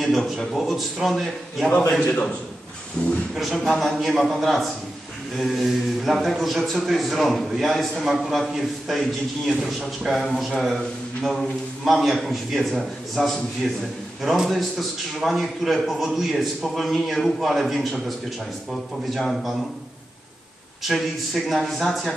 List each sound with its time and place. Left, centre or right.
0.6 s a man's voice: centre
2.0 s a man's voice: centre
3.3 s a man's voice: centre
20.8 s a man's voice: centre